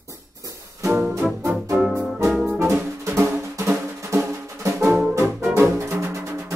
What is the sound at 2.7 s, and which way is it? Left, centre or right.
Music, right.